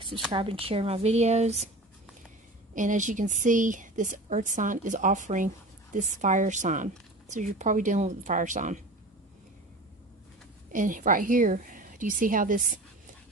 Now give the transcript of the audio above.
Subscribe and share my videos. And as you can see, this earth sign is offering this fire sign. So you're probably dealing with the fire sign. And right here, do you see how this